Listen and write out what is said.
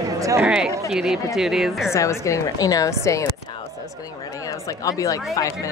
All right, cutie patooties. So I was getting, you know, staying in this house. I was getting ready, and I was like, I'll be like 5 minutes.